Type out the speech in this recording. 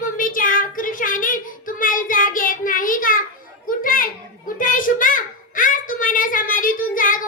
भूमीच्या आक्रोशाने तुम्हाला जाग येत नाही का? कुठे कुठे शुभा? आज तुम्हाला समाधीतून जाग.